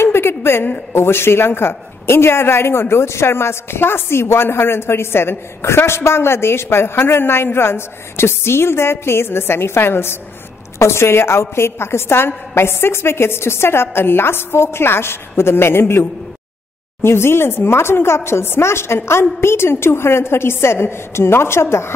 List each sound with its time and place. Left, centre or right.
0.0 s a woman's voice: left